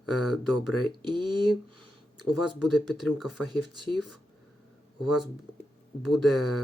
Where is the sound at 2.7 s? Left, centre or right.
Centre.